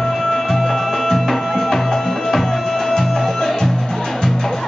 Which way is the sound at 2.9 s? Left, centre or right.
Centre.